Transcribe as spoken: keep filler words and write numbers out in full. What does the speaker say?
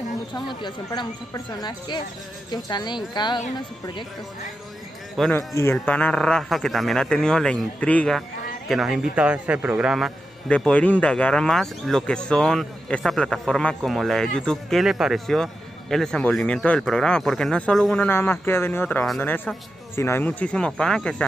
Es mucha motivación para muchas personas que, que están en cada uno de sus proyectos. Bueno, y el pana Rafa, que también ha tenido la intriga, que nos ha invitado a este programa, de poder indagar más lo que son esta plataforma como la de YouTube. ¿Qué le pareció el desenvolvimiento del programa? Porque no es solo uno nada más que ha venido trabajando en eso, sino hay muchísimos panas que se han